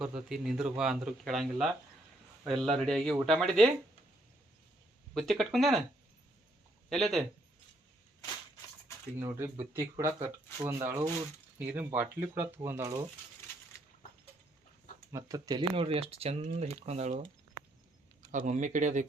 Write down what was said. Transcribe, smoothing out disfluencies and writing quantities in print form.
ಬರ್ತೈತಿ, ನಿಂದ್ರು ಬಾ ಅಂದ್ರು ಕೇಳಂಗಿಲ್ಲ. ಎಲ್ಲ ರೆಡಿಯಾಗಿ ಊಟ ಮಾಡಿದಿ? ಬುತ್ತಿ ಕಟ್ಕೊಂಡೇನ? ಎಲ್ಲೈತೆ? ಇಲ್ಲಿ ನೋಡ್ರಿ, ಬುತ್ತಿ ಕೂಡ ಕಟ್ಕೊಂಡಾಳು, ನೀರಿನ ಬಾಟ್ಲಿ ಕೂಡ ತಗೊಂಡಾಳು. ಮತ್ತು ತಲೆ ನೋಡ್ರಿ ಎಷ್ಟು ಚಂದ ಹಿಕ್ಕೊಂಡಾಳು. ಅವ್ರ ಮಮ್ಮಿ ಕಡೆ ಅದು.